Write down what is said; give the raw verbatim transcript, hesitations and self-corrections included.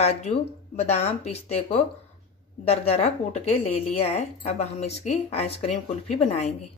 काजू, बादाम, पिस्ते को दरदरा कूट के ले लिया है। अब हम इसकी आइसक्रीम कुल्फ़ी बनाएंगे।